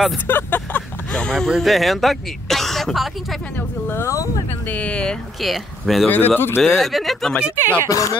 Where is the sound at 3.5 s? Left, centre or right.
Left.